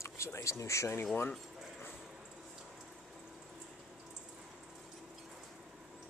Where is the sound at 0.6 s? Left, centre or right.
Left.